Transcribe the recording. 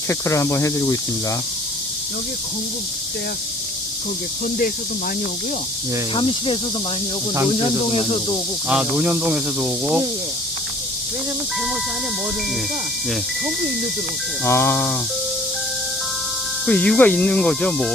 체크를 한번 해드리고 있습니다. 여기 건국대학 거기 건대에서도 많이 오고요. 예. 잠실에서도 많이 오고 잠실에서도 논현동에서도 오고. 아, 논현동에서도 오고. 예, 예. 왜냐면 대모산에 멀으니까 예. 전부 일로 들어오세요. 아, 그 이유가 있는 거죠, 뭐.